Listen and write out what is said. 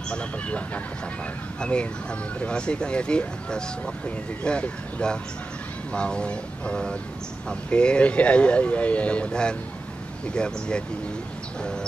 Memperjuangkan tercapai. Amin, amin. Terima kasih Kang Yadi atas waktunya juga udah mau mampir. Iya. Mudah-mudahan juga menjadi